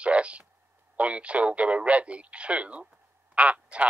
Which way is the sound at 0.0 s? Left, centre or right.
Right.